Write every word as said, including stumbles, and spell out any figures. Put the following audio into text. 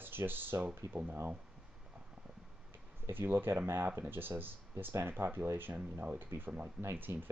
Just so people know. Uh, if you look at a map and it just says Hispanic population, you know, it could be from like nineteen.